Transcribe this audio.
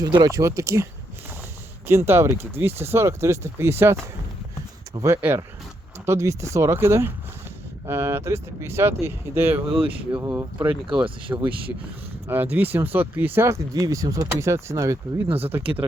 До речі, от такі кентаврики 240 350 VR. То 240 іде, 350 іде в передні колеса ще вищі. 2750 і 2850 ціна відповідно за такі.